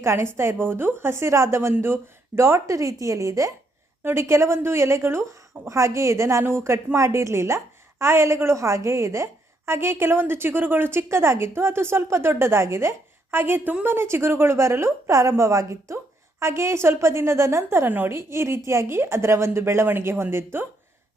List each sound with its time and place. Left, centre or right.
0.0 s a woman's voice: right